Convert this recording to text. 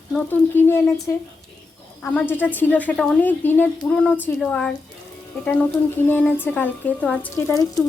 নতুন কিনে এনেছে। আমার যেটা ছিল সেটা অনেক দিনের পুরনো ছিল, আর এটা নতুন কিনে এনেছে কালকে। তো আজকে এটার একটু